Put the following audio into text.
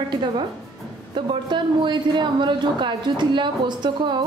ବାଟିଦେବା। ତ ବର୍ତ୍ତମାନ ମୁଁ ଏଇଥିରେ ଆମର ଯେଉଁ କାଜୁ ଥିଲା, ପୋସ୍ତକ ଆଉ।